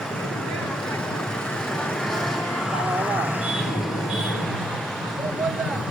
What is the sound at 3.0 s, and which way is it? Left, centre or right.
Vehicle, right.